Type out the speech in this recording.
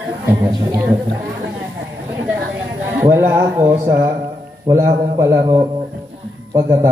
Wala akong palaro pagkatapos.